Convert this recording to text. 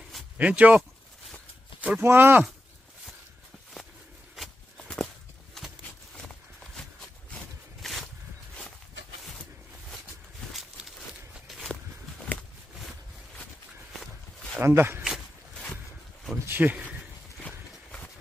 왼쪽. 똘풍아. 잘한다. 옳지.